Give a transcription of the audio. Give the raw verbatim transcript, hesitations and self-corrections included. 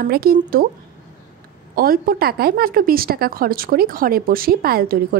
আমরা কিন্তু অল্প টাকায় মাত্র বিশ টাকা খরচ করে ঘরে বসেই পায়েল তৈরি করে।